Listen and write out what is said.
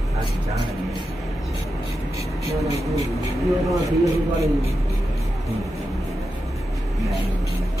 那是家人。